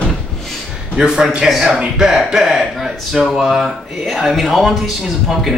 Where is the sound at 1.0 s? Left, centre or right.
Centre.